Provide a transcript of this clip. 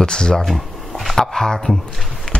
Sozusagen abhaken.